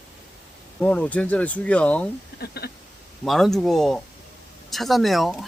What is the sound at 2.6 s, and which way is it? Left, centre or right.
Speech, left.